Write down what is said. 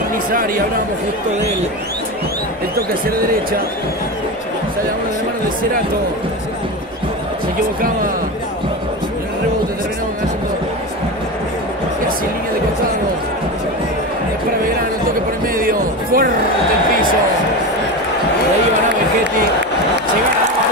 Nizari, hablamos justo de él. El toque hacia la derecha. Sale ahora de la mano de Cerato. Se equivocaba. El rebote terminó ganando. Casi en línea de costado. Es para Belgrano, el toque por el medio. Fuerte el piso. Y ahí van a Vegetti. Se gana.